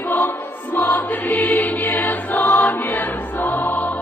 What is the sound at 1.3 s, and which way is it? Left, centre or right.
Music, left.